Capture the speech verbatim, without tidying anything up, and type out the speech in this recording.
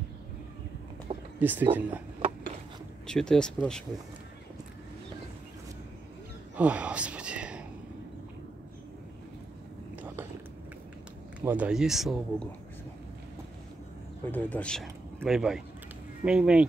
Действительно. Что это я спрашиваю? Ой, Господи. Так. Вода есть, слава богу. Всё. Пойду я дальше. Bye-bye. Bye-bye.